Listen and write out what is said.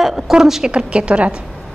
Ko'rinishga kirib ketaveradi.